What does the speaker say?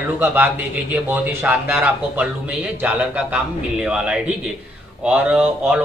पल्लू का भाग देख लीजिए, बहुत ही शानदार आपको पल्लू में ये झालर का काम मिलने वाला है, ठीक है। और ऑल।